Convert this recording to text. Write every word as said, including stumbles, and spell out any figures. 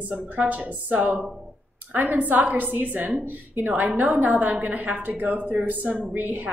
Some crutches. So I'm in soccer season. You know, I know now that I'm gonna have to go through some rehab.